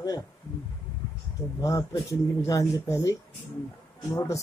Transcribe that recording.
तो वहाँ पे चुंगी में जाने से पहले ही मोटर।